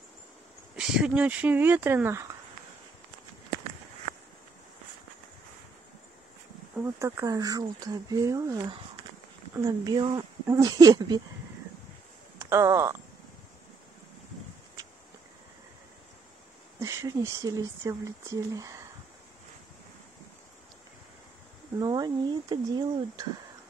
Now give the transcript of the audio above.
Сегодня очень ветрено. Вот такая желтая береза на белом небе. Еще не все листья облетели. Но они это делают.